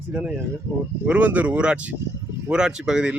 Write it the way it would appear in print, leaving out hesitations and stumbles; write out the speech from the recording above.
ஒருவந்தூர் ஊராட்சி பகுதியில்.